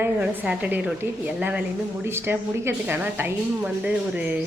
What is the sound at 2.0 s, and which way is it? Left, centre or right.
A woman's voice, right.